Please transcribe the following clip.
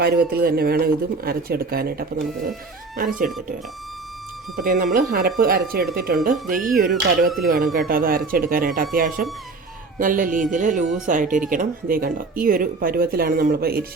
പരുവത്തിൽ തന്നെ വേണം ഇതും അരച്ചെടുക്കാനായിട്ട്. അപ്പോൾ നമുക്കത് അരച്ചെടുത്തിട്ട് വരാം. അപ്പോഴത്തേ നമ്മൾ അരപ്പ് അരച്ചെടുത്തിട്ടുണ്ട്. ഈ ഒരു പരുവത്തിൽ വേണം കേട്ടോ അത് അരച്ചെടുക്കാനായിട്ട്. അത്യാവശ്യം നല്ല രീതിയിൽ ലൂസായിട്ടിരിക്കണം. ഇതേ കണ്ടോ, ഈ ഒരു പരുവത്തിലാണ് നമ്മളിപ്പോൾ.